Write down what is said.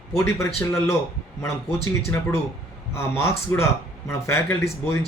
పోటీ పరీక్షలలో మనం కోచింగ్ ఇచ్చినప్పుడు ఆ మార్క్స్ కూడా మన ఫ్యాకల్టీస్ బోధించే.